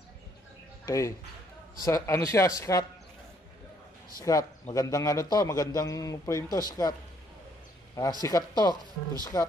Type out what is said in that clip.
Okay. Sa, ano siya, Scott. Scott. Magandang ano to, magandang frame to, Scott. Sikat to, Scott.